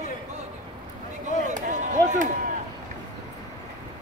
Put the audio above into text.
1-2.